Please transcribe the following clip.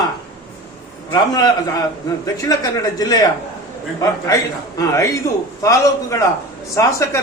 ದಕ್ಷಿಣ ಕನ್ನಡ ಜಿಲ್ಲೆಯ 5 ತಾಲೂಕುಗಳ ಶಾಸಕರ.